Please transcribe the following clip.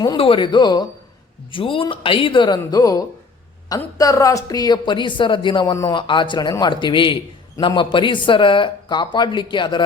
ಮುಂದುವರಿದು ಜೂನ್ 5ರಂದು ಅಂತಾರಾಷ್ಟ್ರೀಯ ಪರಿಸರ ದಿನವನ್ನು ಆಚರಣೆ ಮಾಡ್ತೀವಿ. ನಮ್ಮ ಪರಿಸರ ಕಾಪಾಡಲಿಕ್ಕೆ ಅದರ.